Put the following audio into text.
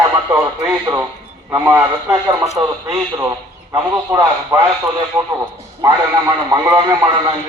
ಮತ್ತು ಅವರ ಸ್ನೇಹಿತರು, ನಮ್ಮ ರತ್ನಾಕರ್ ಮತ್ತು ಅವರ ಸ್ನೇಹಿತರು ನಮಗೂ ಕೂಡ ಬಹಳ ತೊಂದರೆ ಕೊಟ್ಟರು. ಮಾಡೋಣ ಮಾಡೋಣ, ಮಂಗಳವಾರನೇ ಮಾಡೋಣ.